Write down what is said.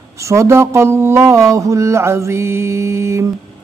صدق الله العظيم.